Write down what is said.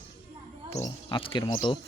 তো আজকের মতো।